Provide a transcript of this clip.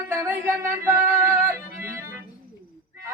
தனை கண்ணன்பார்.